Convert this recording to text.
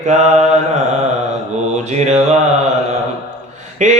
काना गोजिरवाना. हे.